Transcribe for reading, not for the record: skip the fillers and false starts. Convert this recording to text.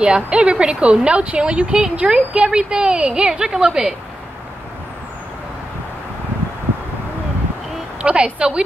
Yeah, it'll be pretty cool. No, Chandler, you can't drink everything. Here, drink a little bit. Okay, so we